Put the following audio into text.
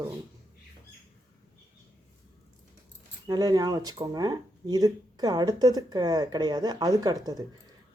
நல்லா ஞாபகம் வச்சுக்கோங்க. இதுக்கு அடுத்தது கிடையாது, அதுக்கு அடுத்தது.